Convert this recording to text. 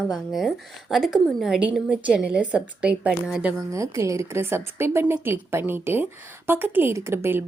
வாங்க. அதுக்கு முன்னாடி நம்ம சேனலை சப்ஸ்கிரைப் பண்ணாதவங்க கீழே இருக்கிற சப்ஸ்கிரைப் பட்டனை கிளிக் பண்ணிவிட்டு பக்கத்தில் இருக்கிற பெல்